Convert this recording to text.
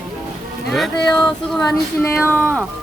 안녕하세요. 수고 많으시네요.